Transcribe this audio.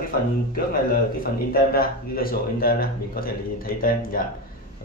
Cái phần trước này là cái phần in tem ra, cái cửa sổ in tem ra, mình có thể nhìn thấy tem nhãn.